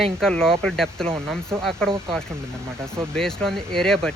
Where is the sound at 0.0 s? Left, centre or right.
Centre.